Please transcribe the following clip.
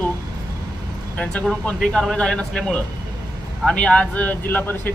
त्यांच्याकडून कोणतीही कारवाई झाली नसल्यामुळं आम्ही आज जिल्हा परिषद.